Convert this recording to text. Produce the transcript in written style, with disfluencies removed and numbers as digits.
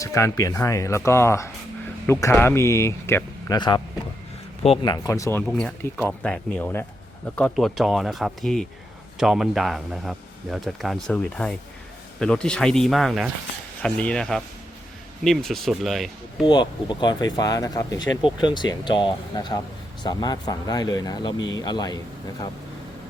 การเปลี่ยนให้แล้วก็ ลูกค้ามีเก็บนะครับ พวกหนังคอนโซลพวกเนี้ยที่กรอบแตกเหนียวเนี่ยแล้วก็ตัวจอนะครับที่จอมันด่างนะครับ เดี๋ยวจัดการ service ให้ เป็นรถที่ใช้ดีมากนะ คันนี้นะครับ นิ่มสุดๆเลย พวกอุปกรณ์ไฟฟ้านะครับ อย่างเช่นพวกเครื่องเสียงจอนะครับ สามารถฝังได้เลยนะ เรามีอะไหล่นะครับ